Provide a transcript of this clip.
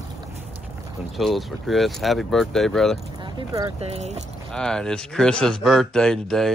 Some tools for Chris. Happy birthday, brother. Happy birthday. All right, it's Chris's birthday today.